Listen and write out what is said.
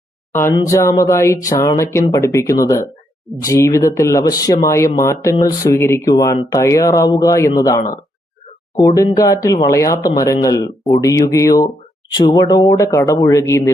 അഞ്ചാമതായി ചാണക്യൻ പഠിപ്പിക്കുന്നത് ജീവിതത്തിൽ ആവശ്യമായ മാറ്റങ്ങൾ സ്വീകരിക്കുവാൻ തയ്യാറാവുക എന്നതാണ്. കൊടുങ്കാറ്റിൽ വളയാത്ത മരങ്ങൾ ഒടിയുകയോ ചുവടോടെ കടപുഴകി.